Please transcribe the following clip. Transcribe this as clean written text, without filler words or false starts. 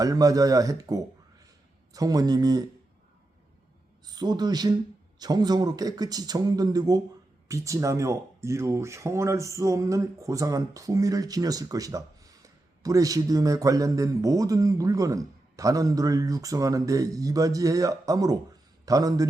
알맞아야 했고 성모님이 쏟으신 정성으로 깨끗이 정돈되고 빛이 나며 이루 형언할 수 없는 고상한 품위를 지녔을 것이다. 프레시디움에 관련된 모든 물건은 단원들을 육성하는 데 이바지해야 하므로 단원들이